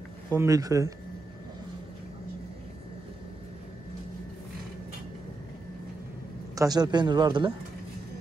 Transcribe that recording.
O milföy. Kaşar peynir vardı la.